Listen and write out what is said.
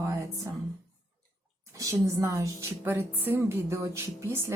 Ще не знаю, чи перед цим відео, чи після.